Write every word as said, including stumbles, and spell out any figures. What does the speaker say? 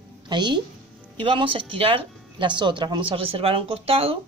Ahí. Y vamos a estirar las otras. Vamos a reservar a un costado.